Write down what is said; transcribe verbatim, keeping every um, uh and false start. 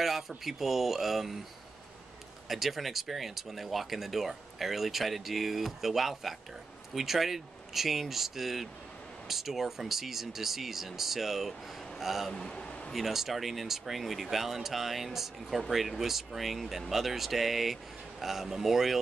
I offer people um, a different experience when they walk in the door. I really try to do the wow factor. We try to change the store from season to season. So, um, you know, starting in spring, we do Valentine's incorporated with spring, then Mother's Day, uh, Memorial.